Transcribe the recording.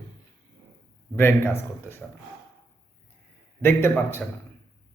Brain কাজ করতেছে না, দেখতে পাচ্ছে না।